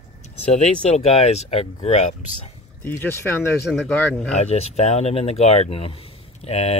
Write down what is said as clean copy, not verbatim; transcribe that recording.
So these little guys are grubs. You just found those in the garden, huh? I just found them in the garden.